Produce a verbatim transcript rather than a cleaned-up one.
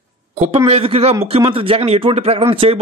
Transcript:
కుప్పం వేదికగా ముఖ్యమంత్రి జగన్ ఎటువంటి ప్రకటన చేయబో